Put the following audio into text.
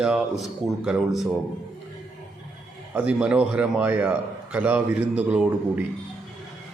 School കലോത്സവം അതിമനോഹരമായ കലാവിരുന്നുകളോടുകൂടി.